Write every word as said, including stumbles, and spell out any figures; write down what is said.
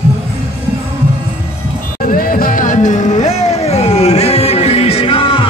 Hare Krishna.